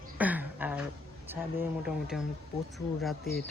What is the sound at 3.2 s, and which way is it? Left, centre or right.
Speech, left.